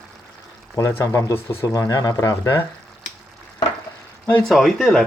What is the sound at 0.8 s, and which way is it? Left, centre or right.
Speech, left.